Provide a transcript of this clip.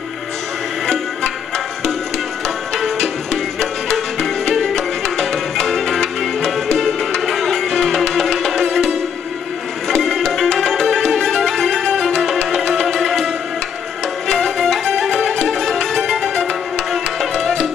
(no speech)